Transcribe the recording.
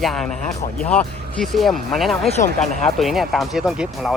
ยางนะฮะของยี่ห้อ TCM มาแนะนำให้ชมกันนะฮะตัวนี้เนี่ยตามชื่อต้นคลิปของเรา